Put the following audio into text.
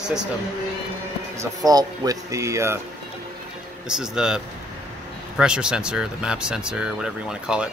System. There's a fault with the, this is the pressure sensor, the MAP sensor, whatever you want to call it.